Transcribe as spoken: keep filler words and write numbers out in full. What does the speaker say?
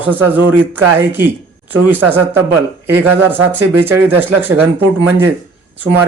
पावसाचा जोर इतका आहे की चोवीस तासात तब्बल एक हजार सातशे बेचाळीस दशलक्ष घनफूट म्हणजे सुमारे.